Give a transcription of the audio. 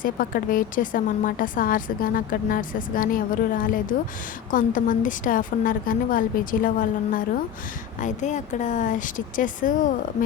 సేపు అక్కడ వెయిట్ చేసామన్నమాట. సార్స్ కానీ అక్కడ నర్సెస్ కానీ ఎవరు రాలేదు. కొంతమంది స్టాఫ్ ఉన్నారు కానీ వాళ్ళు బిజీలో వాళ్ళు ఉన్నారు. అయితే అక్కడ స్టిచ్చెస్.